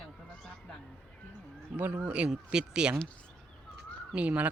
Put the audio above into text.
บ่รู้ เอ็งปิดเสียง นี่มะละ